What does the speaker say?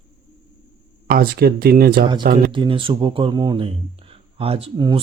আজকের দিনে যাত্রা দিনে শুভকর্মও নেই। আজ।